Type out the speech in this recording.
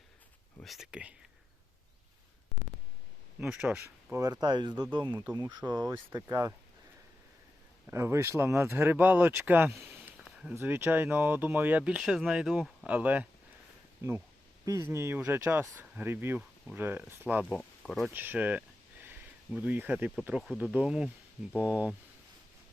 Ось такий. Ну що ж, повертаюсь додому, тому що ось така вийшла в нас грибалочка. Звичайно, думав, я більше знайду, але ну, пізній вже час, грибів вже слабо. Коротше, буду їхати потроху додому, бо.